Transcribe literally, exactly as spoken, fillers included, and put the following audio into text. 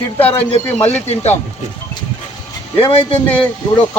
తిడతారని చెప్పి మళ్ళీ తింటాం. ఏమైతుంది ఇప్పుడు?